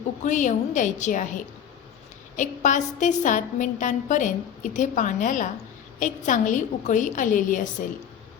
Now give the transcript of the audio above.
उकळी येऊन द्यायची आहे. एक 5 ते 7 मिनिटांपर्यंत इथे पाण्याला एक चांगली उकळी आलेली असेल.